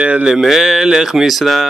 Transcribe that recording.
למלך מצרים.